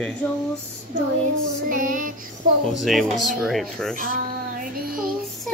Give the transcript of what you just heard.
Joyce. Jose was right first.